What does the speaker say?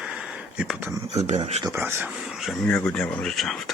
I potem zbieram się do pracy. Że miłego dnia Wam życzę.